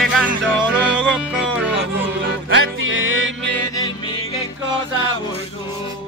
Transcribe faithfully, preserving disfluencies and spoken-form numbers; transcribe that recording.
Cantò lo cuccurucù e dimmi, dimmi che cosa vuoi tu.